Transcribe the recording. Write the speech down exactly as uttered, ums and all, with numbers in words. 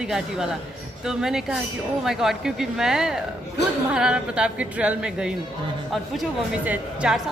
घाटी वाला। तो मैंने कहा कि ओ my God, क्योंकि मैं खुद महाराणा प्रताप के ट्रेल में गई हूँ और पूछो मम्मी से चार साल।